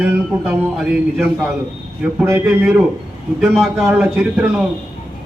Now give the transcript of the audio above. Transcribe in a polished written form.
అనుకుంటామో అది నిజం కాదు. ఎప్పుడైతే మీరు ఉద్యమకారుల చరిత్రను